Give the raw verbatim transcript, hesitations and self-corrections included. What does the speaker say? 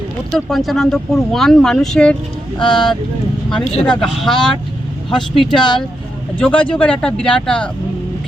উত্তর পঞ্চানন্দপুর ওয়ান মানুষের আহ, মানুষেরা হাট, হসপিটাল, যোগাযোগের একটা বিরাট আহ, উম,